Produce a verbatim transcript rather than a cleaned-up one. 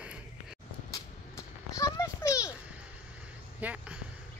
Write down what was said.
Come with me. Yeah.